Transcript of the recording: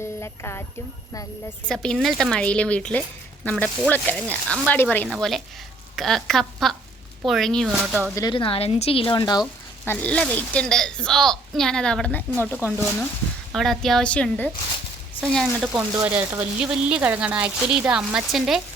നല്ല കാറ്റും നല്ല. അപ്പോൾ ഇന്നലത്തെ മഴയിലും വീട്ടിൽ നമ്മുടെ പൂളക്കിഴങ്ങ് അമ്പാടി പറയുന്ന പോലെ കപ്പ പുഴങ്ങി വീണു കേട്ടോ. അതിലൊരു 4-5 കിലോ ഉണ്ടാവും. നല്ല വെയിറ്റ് ഉണ്ട്. സോ ഞാനത് അവിടെ നിന്ന് ഇങ്ങോട്ട് കൊണ്ടുവന്നു. അവിടെ അത്യാവശ്യമുണ്ട്. സോ ഞാൻ ഇങ്ങോട്ട് കൊണ്ടുവരാം കേട്ടോ. വലിയ വലിയ കിഴങ്ങാണ്. ആക്ച്വലി ഇത് അമ്മച്ചന്റെ.